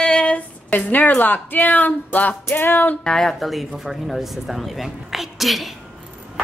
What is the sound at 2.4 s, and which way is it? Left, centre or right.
Music, left.